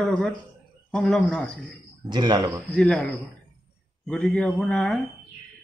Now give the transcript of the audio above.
লগত সংলগ্ন আছিলে। জিলাৰ লগত। জিলাৰ লগত। গতিকে আপোনাৰ।